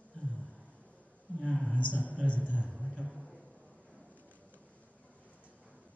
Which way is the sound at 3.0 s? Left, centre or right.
Centre.